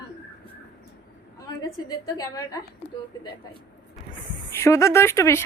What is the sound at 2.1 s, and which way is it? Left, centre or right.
Speech, centre.